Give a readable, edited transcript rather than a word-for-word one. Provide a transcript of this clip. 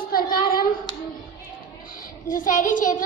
इस प्रकार हम जो शहरी क्षेत्र।